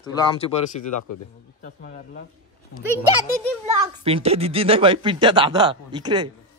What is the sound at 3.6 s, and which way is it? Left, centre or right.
A child's voice, centre.